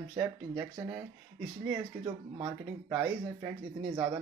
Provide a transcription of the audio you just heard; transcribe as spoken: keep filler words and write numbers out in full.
सेप्ट injection है, इसलिए इसके जो मार्केटिंग प्राइस है फ्रेंड्स इतने ज़्यादा।